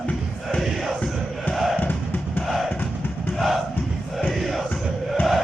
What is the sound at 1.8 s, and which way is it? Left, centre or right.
Music, left.